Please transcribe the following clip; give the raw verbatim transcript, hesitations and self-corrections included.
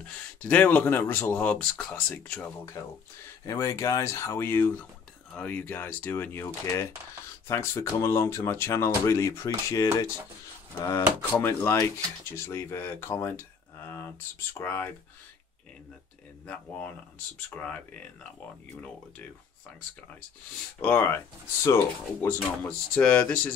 Today we're looking at Russell Hobbs' classic travel kettle. Anyway guys, how are you? How are you guys doing? You okay? Thanks for coming along to my channel. I really appreciate it. Uh, comment, like, just leave a comment and subscribe in the, in that one and subscribe in that one. You know what to do. Thanks guys. All right, so upwards and onwards. Uh, this is